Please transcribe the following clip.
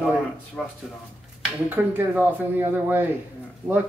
It's rusted on. And we couldn't get it off any other way. Yeah. Look.